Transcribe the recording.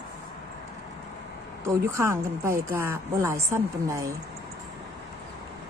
โตอยู่ข้างกันไปก็บ่หลายชั้นปานใด